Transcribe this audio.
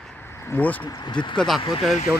Most जितकं दाखवता येईल तेवढं.